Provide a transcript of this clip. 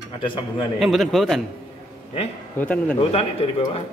Ada sambungannya. Mboten bautan. Eh? Bautan mboten. Bautan dari bawah.